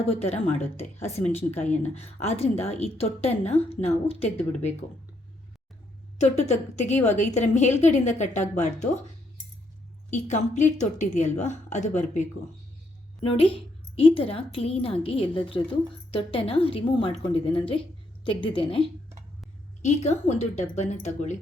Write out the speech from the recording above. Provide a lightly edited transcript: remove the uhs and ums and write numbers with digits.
ಆಗೋ ಥರ ಮಾಡುತ್ತೆ ಹಸಿಮೆಣಸಿನ್ಕಾಯಿಯನ್ನು. ಆದ್ದರಿಂದ ಈ ತೊಟ್ಟನ್ನು ನಾವು ತೆಗೆದು ಬಿಡಬೇಕು. ತೊಟ್ಟು ತೆಗೆಯುವಾಗ ಈ ಥರ ಮೇಲ್ಗಡೆಯಿಂದ ಕಟ್ಟಾಗಬಾರ್ದು, ಈ ಕಂಪ್ಲೀಟ್ ತೊಟ್ಟಿದೆಯಲ್ವ ಅದು ಬರಬೇಕು. ನೋಡಿ, ಈ ಥರ ಕ್ಲೀನಾಗಿ ಎಲ್ಲದ್ರದ್ದು ತೊಟ್ಟನ್ನು ರಿಮೂವ್ ಮಾಡ್ಕೊಂಡಿದ್ದೇನೆ, ಅಂದರೆ ತೆಗೆದಿದ್ದೇನೆ. ಈಗ ಒಂದು ಡಬ್ಬನ್ನು ತಗೊಳ್ಳಿ.